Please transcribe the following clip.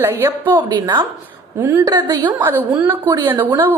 எப்போ அப்படின்னா உண்றதையும் அது உண்ணக்கூடிய அந்த உணவு.